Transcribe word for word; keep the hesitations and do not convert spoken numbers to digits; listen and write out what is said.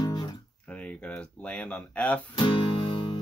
And then you're gonna land on F.